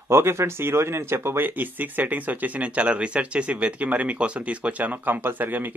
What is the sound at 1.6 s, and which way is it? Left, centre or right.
Speech, right.